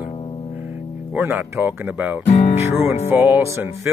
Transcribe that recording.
We're not talking about true and false and